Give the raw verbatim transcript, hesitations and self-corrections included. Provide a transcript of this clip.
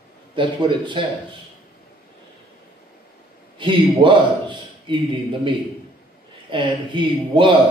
That's what it says. He was eating the meat, and he was.